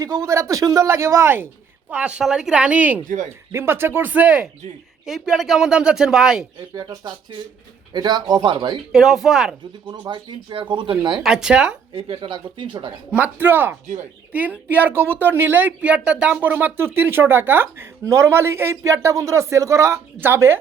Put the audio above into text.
কবুতর এত সুন্দর লাগে ভাই, 5 সালার কি রানিং? জি ভাই। ডিম বাচ্চা করছে? জি। এই পেয়ারটা কেমন দাম যাচ্ছেন ভাই? এই পেয়ারটা চাচ্ছি, এটা অফার ভাই। এর অফার। যদি কোনো ভাই 3 পেয়ার কবুতর নেয়, আচ্ছা, এই পেয়ারটা রাখবো 300 টাকা। মাত্র? জি ভাই। 3 পেয়ার কবুতর নিলেই পেয়ারটার দাম পড়বে মাত্র 300 টাকা। নর্মালি এই পেয়ারটা বন্ধুরা সেল করা যাবে।